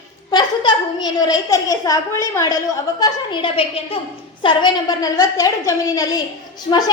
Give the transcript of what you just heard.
ಪ್ರಸ್ತುತ ಭೂಮಿಯನ್ನು ರೈತರಿಗೆ ಸಾಗುವಳಿ ಮಾಡಲು ಅವಕಾಶ ನೀಡಬೇಕೆಂದು ಸರ್ವೆ ನಂಬರ್ 42 ಜಮೀನಿನಲ್ಲಿ ಸ್ಮಶಾನ.